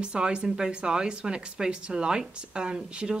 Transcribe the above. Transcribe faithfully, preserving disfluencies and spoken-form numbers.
Size in both eyes when exposed to light. Um, you should